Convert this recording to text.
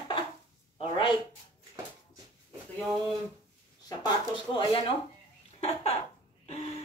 Alright. Ito yung sapatos ko. Ayan, oh.